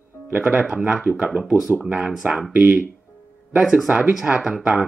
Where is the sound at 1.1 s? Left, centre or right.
Right.